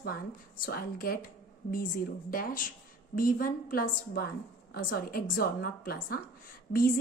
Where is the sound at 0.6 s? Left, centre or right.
Left.